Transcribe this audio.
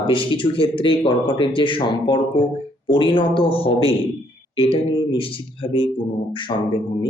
বেশ কিছু ক্ষেত্রেই কর্কটের যে সম্পর্ক পরিণত হবে এটা নিয়ে নিশ্চিতভাবেই কোনো সন্দেহ নেই।